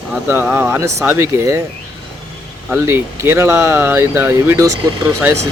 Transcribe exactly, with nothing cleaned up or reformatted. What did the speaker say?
ಅದು ಆ ಆನೆ ಸಾವಿಗೆ ಅಲ್ಲಿ ಕೇರಳ ಇಂದ ಹೆವಿ ಡೋಸ್ ಕೊಟ್ಟರು ಸಾಯಿಸಿ.